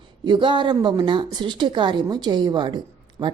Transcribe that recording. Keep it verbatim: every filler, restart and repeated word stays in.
యుగారంభమున సృష్టి కార్యము చేయువాడు.